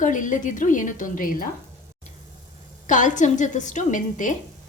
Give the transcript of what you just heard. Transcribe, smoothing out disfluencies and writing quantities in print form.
ಇಲ್ಲದಿದ್ದರೂ ಏನೂ ತೊಂದರೆ ಇಲ್ಲ. 1/4 ಚಮಚದಷ್ಟು ಮೆಂತೆ.